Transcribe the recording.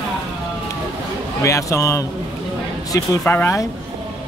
We have some seafood fried rice.